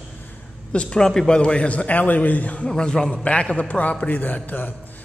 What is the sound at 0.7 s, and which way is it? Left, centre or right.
A man's voice, centre.